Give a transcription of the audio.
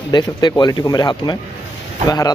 देख सकते हैं क्वालिटी को मेरे हाथों में। मैं हरा।